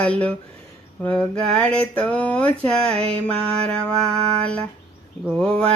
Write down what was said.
વગાડતો જાય મારા વાલા. ગોવા.